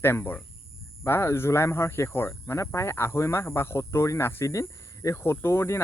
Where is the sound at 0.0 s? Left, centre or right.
Left.